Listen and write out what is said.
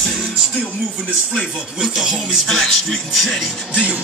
Still moving this flavor with the homies Blackstreet and Teddy. The